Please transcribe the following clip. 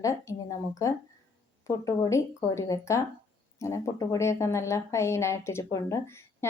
ഇനി നമുക്ക് പുട്ടുപൊടി കോരി വെക്കാം. അങ്ങനെ പുട്ടുപൊടിയൊക്കെ നല്ല ഫൈനായിട്ടിരിപ്പുണ്ട്.